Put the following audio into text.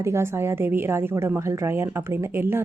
ராதிகா, சாயாதேவி, ராதிகாவோட மகள் ரயன் அப்படின்னு எல்லா.